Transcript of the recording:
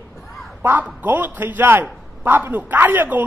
પાપ ગૌણ થઈ જાય, પાપનું કાર્ય ગૌણ.